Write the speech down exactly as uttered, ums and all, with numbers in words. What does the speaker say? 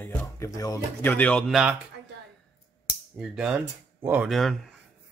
There you go. Give the old, give it the old knock. I'm done. You're done? Whoa, dude.